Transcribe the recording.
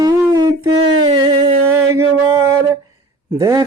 একবার।